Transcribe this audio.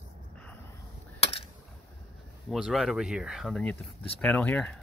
Was right over here underneath this panel here.